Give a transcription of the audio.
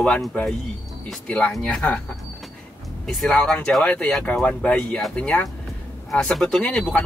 Gawan bayi istilahnya. Istilah orang Jawa itu ya, gawan bayi. Artinya sebetulnya ini bukan